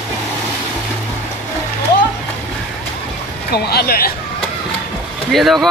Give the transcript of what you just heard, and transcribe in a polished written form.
कमाल है। ये देखो।